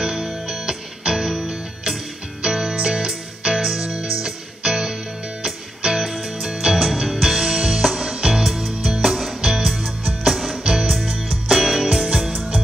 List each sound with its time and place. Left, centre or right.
0.0 s music: centre
3.9 s music: right
5.9 s music: centre
10.6 s music: centre